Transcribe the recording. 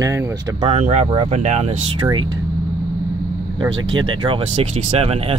Was to burn rubber up and down this street. There was a kid that drove a 67